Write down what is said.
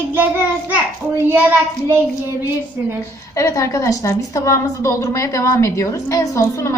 Nedense uyuyarak bile yiyebilirsiniz. Evet arkadaşlar, biz tabağımızı doldurmaya devam ediyoruz. En son sunuma